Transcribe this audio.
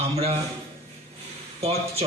আমরা পথ।